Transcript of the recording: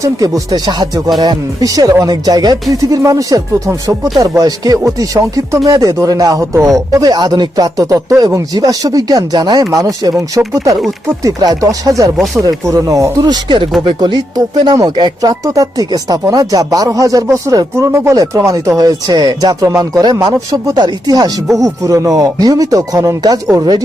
কে বুঝতে সাহায্য করেন। বিশ্বের অনেক জায়গায় পৃথিবীর মানুষের প্রথম সভ্যতার বয়সকে অতি সংক্ষিপ্ত মেয়াদে ধরে নেওয়া হতো। তবে আধুনিক প্রাচ্যতত্ত্ব এবং জীবাশ্ম বিজ্ঞান জানায় মানুষ এবং সভ্যতার উৎপত্তি প্রায় 10,000 বছরের পুরনো। তুরস্কের গোবেকলি তোপে নামক এক প্রত্নতাত্ত্বিক স্থাপনা যা 12,000 বছরের পুরনো বলে প্রমাণিত হয়েছে, যা প্রমাণ করে মানব সভ্যতার ইতিহাস বহু পুরনো। নিয়মিত খনন কাজ ও রেডিও